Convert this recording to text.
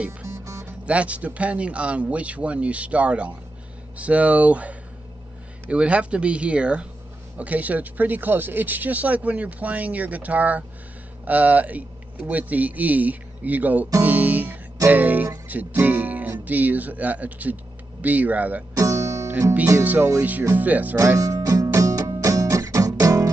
That's depending on which one you start on. So it would have to be here. Okay, so it's pretty close. It's just like when you're playing your guitar with the E, you go E, A to D, and D is to B rather, and B is always your fifth, right?